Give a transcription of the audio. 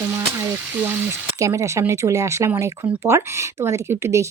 আর একটু আমি ক্যামেরার সামনে চলে আসলাম অনেকক্ষণ পর, তোমাদেরকে একটু দেখি।